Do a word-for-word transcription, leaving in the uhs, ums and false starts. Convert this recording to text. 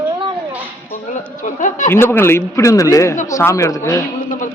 இந்த பக்கம் இல்லை, இப்படி வந்து இல்லை சாமி இடத்துக்கு.